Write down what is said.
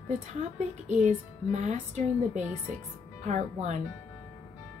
The topic is Mastering the Basics, Part 1.